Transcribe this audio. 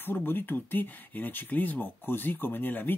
Furbo di tutti e nel ciclismo, così come nella vita.